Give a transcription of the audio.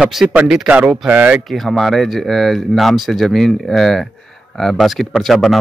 खपसी पंडित का आरोप है कि हमारे नाम से जमीन बास्केट पर्चा बना।